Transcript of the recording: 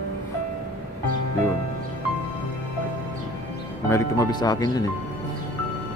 Yun. Mahilig tumabi sa akin yun eh.